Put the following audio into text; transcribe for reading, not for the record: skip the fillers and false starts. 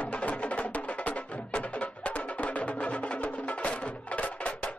(no speech)